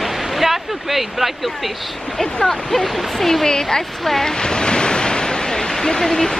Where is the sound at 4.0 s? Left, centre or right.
Centre.